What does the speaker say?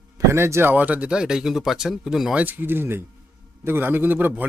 ফ্যানের যে আওয়াজটা যেটা, এটাই কিন্তু পাচ্ছেন, কিন্তু নয়েজ কী জিনিস নেই। দেখুন আমি কিন্তু পুরো।